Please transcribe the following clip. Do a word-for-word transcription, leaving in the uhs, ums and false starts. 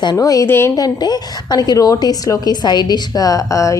ఇదేంటంటే మనకి రోటీస్లోకి సైడ్ డిష్గా.